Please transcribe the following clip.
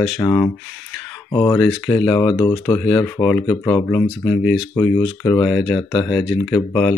शाम। और इसके अलावा दोस्तों हेयर फॉल के प्रॉब्लम्स में भी इसको यूज़ करवाया जाता है, जिनके बाल।